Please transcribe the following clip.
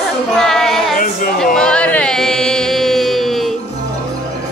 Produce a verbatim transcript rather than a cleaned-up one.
Amore.